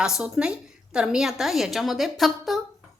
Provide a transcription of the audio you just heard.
त्रास होत नाही. तर मी आता ह्याच्यामध्ये फक्त